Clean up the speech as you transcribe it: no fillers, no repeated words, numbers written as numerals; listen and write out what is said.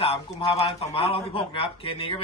3 กุมภาพันธ์2516นะครับ เคสนี้ก็